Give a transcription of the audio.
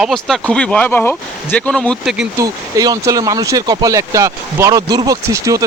অবস্থা খুবই ভয়াবহ। যে কোনো মুহূর্তে কিন্তু এই অঞ্চলের মানুষের কপালে একটা বড় দুর্ভোগ সৃষ্টি হতে।